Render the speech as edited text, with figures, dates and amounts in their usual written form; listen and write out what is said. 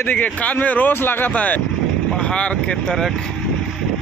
देखिए, कान में रोज लगाता है पहाड़ के तरफ।